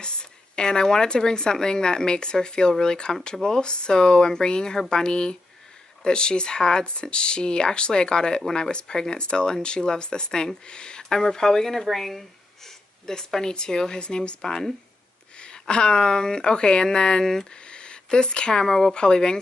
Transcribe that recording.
And I wanted to bring something that makes her feel really comfortable, so I'm bringing her bunny that she's had since she, actually I got it when I was pregnant still, and she loves this thing. And we're probably going to bring this bunny too. His name's Bun. Okay, and then this camera will probably bring.